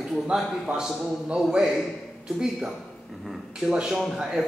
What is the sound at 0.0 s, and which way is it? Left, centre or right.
Speech, centre.